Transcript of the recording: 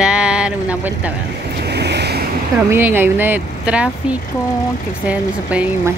Dar una vuelta, ¿verdad? Pero miren, hay una de tráfico que ustedes no se pueden imaginar.